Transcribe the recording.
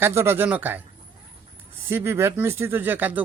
খাদ্যটা যেন খায়। সিবি ব্যাট মিশ্রিত যে খাদ্য।